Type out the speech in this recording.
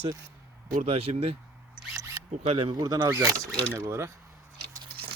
Buradan şimdi bu kalemi buradan alacağız örnek olarak.